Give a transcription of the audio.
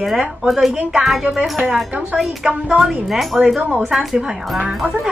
呢，我就已經嫁咗俾佢啦。咁所以咁多年呢，我哋都冇生小朋友啦。我真係。